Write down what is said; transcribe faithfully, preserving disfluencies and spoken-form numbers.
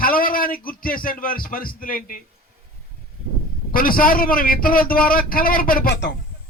కలవరానికి గురి చేసే వారి పరిస్థితులు ఏంటి? కొన్నిసార్లు మనం ఇతరుల ద్వారా కలవరపడిపోతాం.